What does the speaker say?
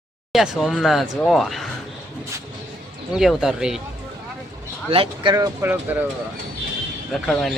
સોમનાથ. ઓ, હું કેવું તાર રેવી? લાઈક કરો, ફોલો કરો. રખડવાની.